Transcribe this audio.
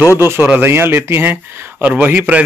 200-200 रज़ाइयाँ लेती हैं और वही प्राइस।